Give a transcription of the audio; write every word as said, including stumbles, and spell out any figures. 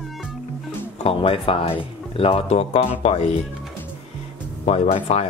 ของ Wi-Fi รอตัวกล้องปล่อย ปล่อย Wi-Fi.